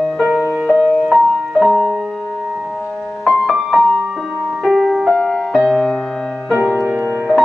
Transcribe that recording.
(no speech)